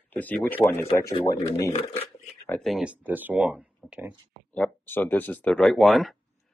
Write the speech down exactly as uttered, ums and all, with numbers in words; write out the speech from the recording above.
to see which one is actually what you need. I think it's this one, okay? Yep, so this is the right one.